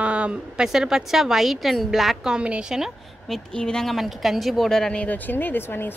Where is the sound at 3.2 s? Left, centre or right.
Centre.